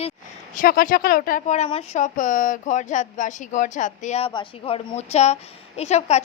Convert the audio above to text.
সকাল সকাল ওঠার পর আমার সব ঘর ঝাড়, বাসি ঘর ঝাড় দেওয়া, বাসি ঘর মোছা, এইসব কাজ।